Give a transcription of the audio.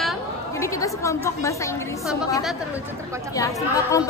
Jadi kita sekelompok bahasa Inggris. Kelompok kita terlucu, terkocak. Ya, sumpah kelompok.